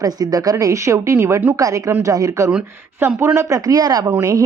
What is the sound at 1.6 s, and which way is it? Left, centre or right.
Speech, right.